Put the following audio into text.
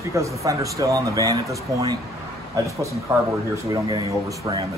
Because the fender's still on the van at this point, I just put some cardboard here so we don't get any overspray on the